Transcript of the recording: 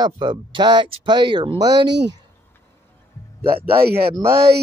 Of taxpayer money that they have made.